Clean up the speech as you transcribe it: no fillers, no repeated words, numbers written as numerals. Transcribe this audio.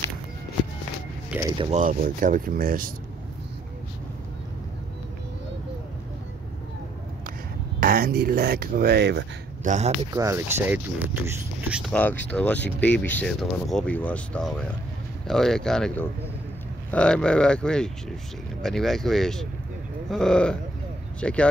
Kijk, de Waalbrug heb ik gemist. En die lekkere wijven. Daar heb ik wel. Ik zei toen straks, dat was die babysitter van Robbie was daar weer. Oh ja, kan ik toch. Ah, ik ben weg geweest. Ik ben niet weg geweest. Zeg ja.